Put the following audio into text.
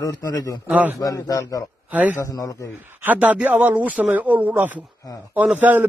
Marka joogno baa dagaal galo. Haye. Saas noola qeybiy. Hadda haddii abaal lagu sameeyo oo lagu dhaafo oo naftaada.